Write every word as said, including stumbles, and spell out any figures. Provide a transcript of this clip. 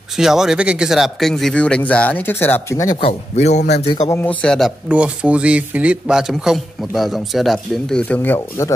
Xin chào bác đến với kênh xe đạp, kênh review đánh giá những chiếc xe đạp chính hãng nhập khẩu. Video hôm nay em thấy có bác mẫu xe đạp đua Fuji Philip ba chấm không, một dòng xe đạp đến từ thương hiệu rất là